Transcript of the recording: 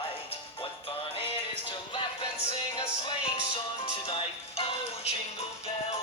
What fun it is to laugh and sing a sleighing song tonight. Oh, jingle.